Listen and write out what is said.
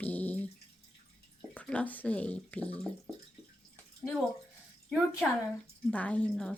플러스 AB. 그리고 이렇게 하면 마이너스.